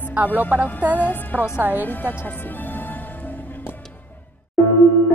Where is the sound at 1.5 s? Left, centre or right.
Right.